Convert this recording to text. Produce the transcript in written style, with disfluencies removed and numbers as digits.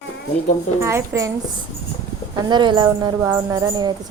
Welcome to. Hi friends, అందరూ ఎలా ఉన్నారు? బాగున్నారా? నేనైతే.